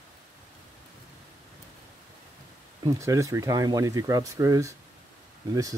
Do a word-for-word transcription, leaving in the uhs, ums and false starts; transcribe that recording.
So just retain one of your grub screws, and this is